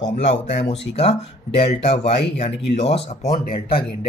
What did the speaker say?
Formula होता है MOC का, डेल्टा वाई यानी कि loss upon delta gain.